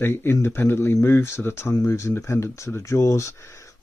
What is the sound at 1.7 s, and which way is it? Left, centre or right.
Speech, left.